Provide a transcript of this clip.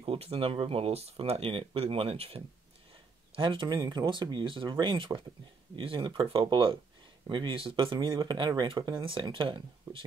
Equal to the number of models from that unit within 1 inch of him. The Hand of Dominion can also be used as a ranged weapon, using the profile below. It may be used as both a melee weapon and a ranged weapon in the same turn, which